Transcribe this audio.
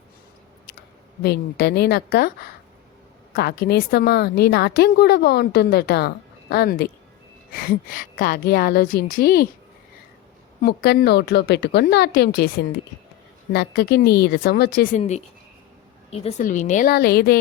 వెంటనే నక్క, కాకినేస్తమా, నీ నాట్యం కూడా బాగుంటుందట అంది. కాకి ఆలోచించి ముక్కను నోట్లో పెట్టుకొని నాట్యం చేసింది. నక్కకి నీరసం వచ్చేసింది. ఇది అసలు వినేలా లేదే.